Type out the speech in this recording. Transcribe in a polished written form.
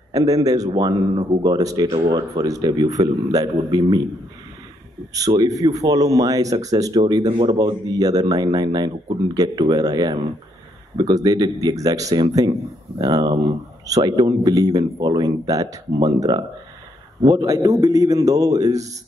And then there's one who got a state award for his debut film. That would be me. So if you follow my success story, then what about the other 999 who couldn't get to where I am? Because they did the exact same thing. So I don't believe in following that mantra. What I do believe in, though, is